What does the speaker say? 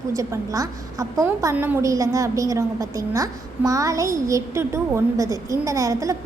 பூஜை பண்ணலாம். அப்போவும் பண்ண முடியலங்க அப்படிங்கிறவங்க பார்த்திங்கன்னா மாலை 8 to 9 இந்த நேரத்தில்.